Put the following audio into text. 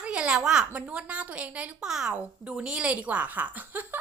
เรียนแล้วอะมันนวดหน้าตัวเองได้หรือเปล่า ดูนี่เลยดีกว่าค่ะ